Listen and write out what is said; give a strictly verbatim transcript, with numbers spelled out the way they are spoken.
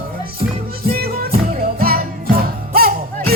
쉬고 쉬고 들어간다.